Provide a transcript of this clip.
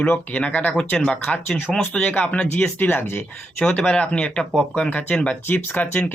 কেনাকাটা করছেন বা খাচ্ছেন, সমস্ত জায়গায় আপনার জিএসটি লাগছে। সে হতে পারে আপনি একটা পপকর্ন খাচ্ছেন বা চিপস খাচ্ছেন।